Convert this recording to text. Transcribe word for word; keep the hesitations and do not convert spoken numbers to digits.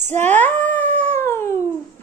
So.